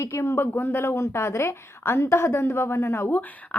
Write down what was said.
ಎಂಬ ಗೊಂದಲ ಉಂಟಾದರೆ ಅಂತಹ ದ್ವಂದ್ವವನ್ನು ನಾವು.